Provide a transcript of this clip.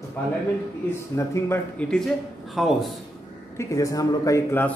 Parliament is nothing but it is a house, ठीक है। जैसे हम लोग का ये क्लास।